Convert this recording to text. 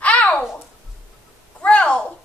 Ow! Grill!